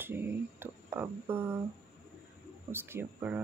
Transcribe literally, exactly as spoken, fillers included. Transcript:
जी। तो अब उसके ऊपर।